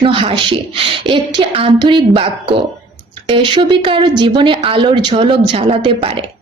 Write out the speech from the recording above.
হাসি, একটি আন্তরিক বাক্য, এসবই কারো জীবনে আলোর ঝলক জ্বালাতে পারে।